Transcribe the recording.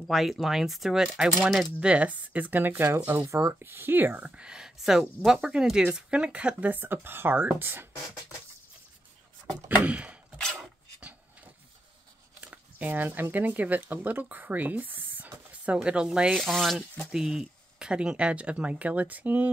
White lines through it. I wanted this is going to go over here. So what we're going to do is we're going to cut this apart. And I'm going to give it a little crease so it'll lay on the cutting edge of my guillotine.